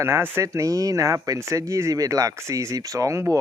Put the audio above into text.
นะเซตนี้นะเป็นเซต21 หลัก 42 บวก